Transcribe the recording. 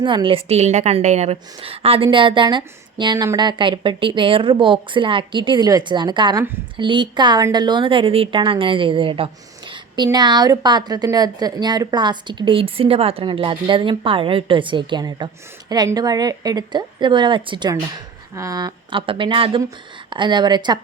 എന്ന് പറഞ്ഞില്ലേ, സ്റ്റീലിന്റെ കണ്ടെയ്നർ, അതിന്റെ അകത്താണ് ഞാൻ നമ്മുടെ കരിപ്പെട്ടി വേറൊരു ബോക്സിലാക്കിയിട്ട് ഇതിൽ വെച്ചതാണ്. കാരണം ലീക്ക് ആവണ്ടല്ലോ എന്ന് കരുതിയിട്ടാണ് അങ്ങനെ ചെയ്തത് കേട്ടോ. പിന്നെ ആ ഒരു പാത്രത്തിന്റെ അകത്ത് ഞാൻ ഒരു പ്ലാസ്റ്റിക് ഡേറ്റ്സിന്റെ പാത്രം കണ്ടില്ല, അതിന്റെ അകത്ത് ഞാൻ പഴം ഇട്ട് വെച്ചേക്കാണ് കേട്ടോ. 2 പഴം എടുത്ത് ഇതുപോലെ വച്ചിട്ടുണ്ട്. അപ്പം പിന്നെ അതും എന്താ പറയുക.